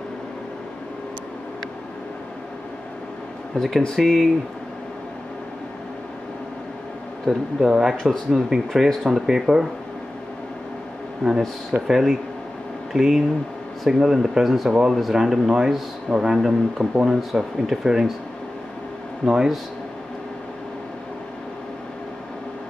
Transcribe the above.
As you can see, the actual signal is being traced on the paper, and it's a fairly clean signal in the presence of all this random noise or random components of interfering noise.